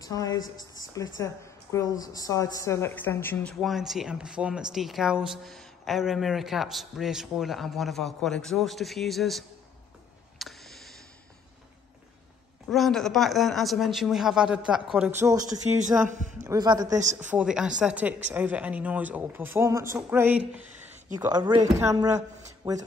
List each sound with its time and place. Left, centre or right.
0.0 s a woman's voice: centre
0.7 s a sound: centre
1.2 s a woman's voice: centre
10.4 s a sound: centre
12.6 s speech: centre
16.1 s a man's voice: right
16.4 s speech: centre